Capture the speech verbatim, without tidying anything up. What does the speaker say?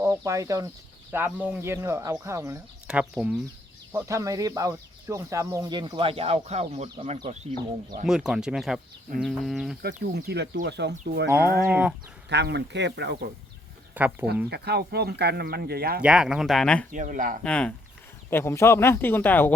ออกไปตอนสามโมงเย็นก็เอาเข้ามาแล้ว ครับผม เพราะถ้าไม่รีบเอาช่วงสามโมงเย็นก็ว่าจะเอาเข้าหมดก็มันก็สี่โมงกว่า มืดก่อนใช่ไหมครับ อืม ก็จูงทีละตัวสองตัว อ๋อ ไงทางมันแคบเราก็ ครับผม ถ้าเข้าพร้อมกันมันจะยาก ยากนะคุณตานะ เสียเวลา อ่า แต่ผมชอบนะที่คุณตาบอก